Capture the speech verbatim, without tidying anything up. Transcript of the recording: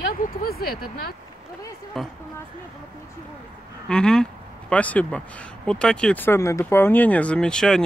Я буква Z одна. Но вы, если у нас не было бы ничего. Угу, спасибо. Вот такие ценные дополнения, замечания.